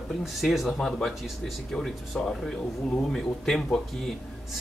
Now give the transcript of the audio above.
Princesa do Amado Batista. Esse aqui é o ritmo, só o volume, o tempo aqui.